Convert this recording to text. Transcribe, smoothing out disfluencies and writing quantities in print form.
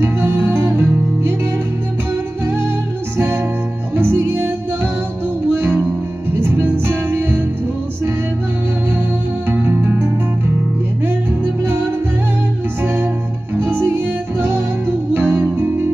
Van, y en el temblor del lucero, como siguiendo tu vuelo, mis pensamientos se van. Y en el temblor del lucero, como siguiendo tu vuelo.